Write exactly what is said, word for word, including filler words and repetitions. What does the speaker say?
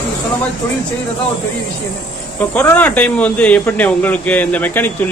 நீங்கள் சொன்ன மாதிரி தொழில் செய்கிறது தான் ஒரு பெரிய விஷயமே. இப்போ கொரோனா டைம் வந்து எப்படிண்ணே உங்களுக்கு இந்த மெக்கானிக் தொழில்?